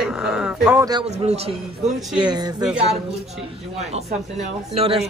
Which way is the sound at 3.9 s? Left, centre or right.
Right.